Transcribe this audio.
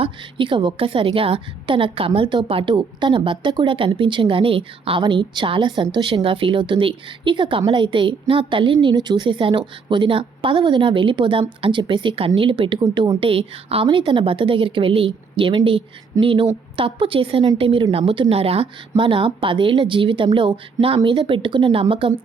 ఇక ఒక్కసారిగా తన కమల్తో పాటు తన భర్త కూడా కనిపించంగానే అవని చాలా సంతోషంగా ఫీల్ అవుతుంది. ఇక కమల్ అయితే నా తల్లిని నేను చూసేశాను, వదిన పద వదిన వెళ్ళిపోదాం అని చెప్పేసి కన్నీళ్లు పెట్టుకుంటూ ఉంటే అవని తన భర్త దగ్గరికి వెళ్ళి, ఏవండి నేను తప్పు చేశానంటే మీరు నమ్ముతున్నారా? మన 10 ఏళ్ల జీవితంలో నా మీద పెట్టుకున్న నమ్మకం